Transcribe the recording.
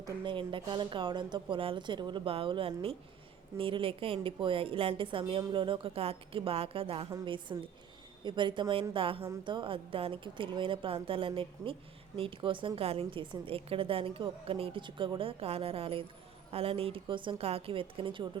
ఎండాకాలం కావడంతో పొలాలు, చెరువులు, బావులు అన్నీ నీరు లేక ఎండిపోయాయి. ఇలాంటి సమయంలోనే ఒక కాకికి బాగా దాహం వేసింది. విపరీతమైన దాహంతో అది దానికి తెలివైన ప్రాంతాలన్నింటినీ నీటి కోసం గాలించేసింది. ఎక్కడ దానికి ఒక్క నీటి చుక్క కూడా కానరాలేదు. అలా నీటి కోసం కాకి వెతకని చోటు.